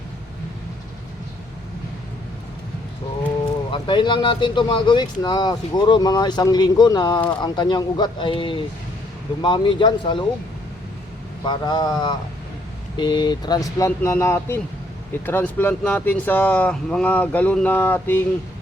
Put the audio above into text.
So, antayin lang natin to mga gawiks na siguro mga isang linggo na ang kanyang ugat ay dumami dyan sa loob para i-transplant na natin. I-transplant natin sa mga galon na ating